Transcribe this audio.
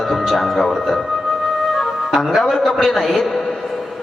तुमच्या अंगावर. तर अंगावर कपडे नाहीत.